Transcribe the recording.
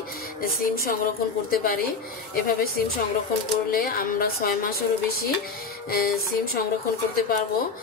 সিম সংরক্ষণ করতে পারি। এভাবে সিম সংরক্ষণ করলে আমরা 6 মাসেরও বেশি সিম সংরক্ষণ করতে পারবো।